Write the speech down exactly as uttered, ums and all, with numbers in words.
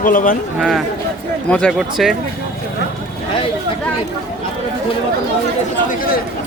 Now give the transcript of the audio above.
হ্যাঁ, মজা করছে।